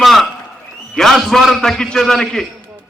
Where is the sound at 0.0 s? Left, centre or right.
Centre.